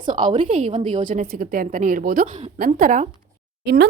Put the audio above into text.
So ಅವರಿಗೆ ಈ ಒಂದು ಯೋಜನೆ ಸಿಗುತ್ತೆ ಅಂತಲೇ ಹೇಳ್ಬೋದು. ನಂತರ ಇನ್ನೊಂದು.